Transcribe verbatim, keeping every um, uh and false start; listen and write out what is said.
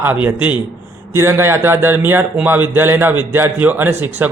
આવી હતી. તિરંગા યાત્રા દરમિયાન ઉમા વિદ્યાલયના વિદ્યાર્થીઓ અને શિક્ષકો.